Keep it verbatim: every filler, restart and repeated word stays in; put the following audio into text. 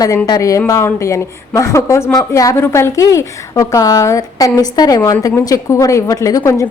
తింటారు, ఏం బాగుంటాయి అని. మా కోసం మా యాభై రూపాయలకి ఒక టెన్ ఇస్తారేమో, అంతకుమించి ఎక్కువ కూడా ఇవ్వట్లేదు కొంచెం.